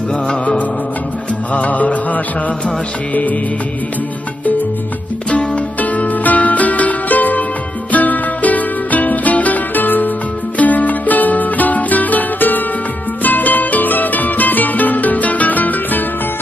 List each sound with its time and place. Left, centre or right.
1.5 s music: left
5.3 s music: left